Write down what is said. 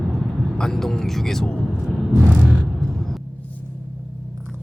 안동 휴게소.